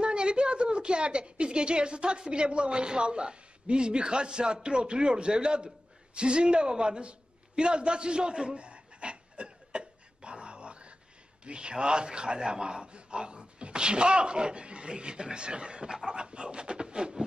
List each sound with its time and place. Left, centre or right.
0.0 s a woman's voice: right
8.5 s a sound: right
11.4 s a man's voice: right